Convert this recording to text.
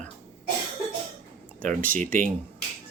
Term sitting.